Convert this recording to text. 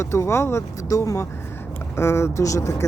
Готувала вдома, дуже таке.